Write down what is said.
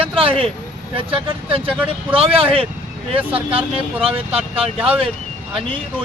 आहे, त्यांच्याकडे पुरावे आहेत, ते सरकारने पुरावे तात्काळ घ्यावेत आणि.